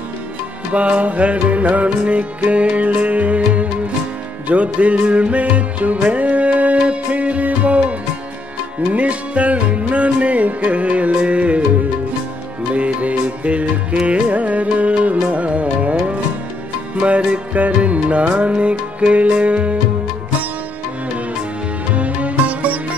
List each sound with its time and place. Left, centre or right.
0.7 s music: right
8.9 s music: right
12.7 s music: right
17.0 s music: right
21.9 s music: right